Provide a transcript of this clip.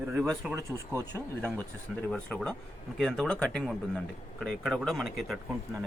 మీరు రివర్స్లో కూడా చూసుకోవచ్చు, ఈ విధంగా వచ్చేస్తుంది. రివర్స్లో కూడా మనకి ఇదంతా కూడా కటింగ్ ఉంటుందండి. ఇక్కడ ఎక్కడ కూడా మనకి తట్టుకుంటుంది.